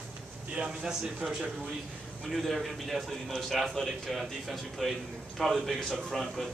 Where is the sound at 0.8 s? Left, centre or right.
Centre.